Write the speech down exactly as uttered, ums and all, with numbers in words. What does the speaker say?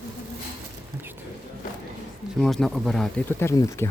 Бачите? Це можна обирати. І тут теж вони такі.